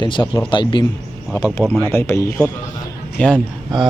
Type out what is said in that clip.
Sa floor tie beam. Makapagporma na tayo, paikot. Yan.